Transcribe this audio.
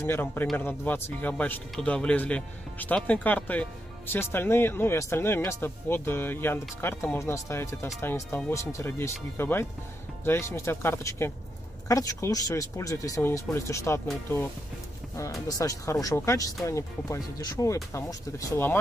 Размером примерно 20 гигабайт, чтобы туда влезли штатные карты. Все остальные, ну и остальное место под Яндекс.Карты можно оставить, это останется там 8-10 гигабайт, в зависимости от карточки. Карточку лучше всего использовать, если вы не используете штатную, то достаточно хорошего качества, не покупайте дешевые, потому что это все ломается.